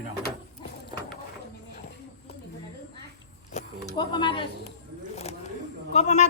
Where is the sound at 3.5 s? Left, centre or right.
Centre.